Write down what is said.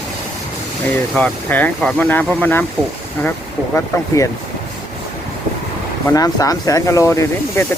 นี่ถอดแผงถอดหม้อน้ำเพราะหม้อน้ำผุนะครับผุก็ต้องเปลี่ยน หม้อน้ำ300,000กิโลนี่เป็น